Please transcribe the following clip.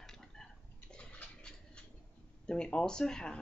I love that. Then we also have